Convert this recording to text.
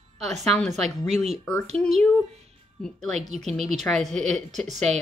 A sound that's like really irking you, like you can maybe try to say,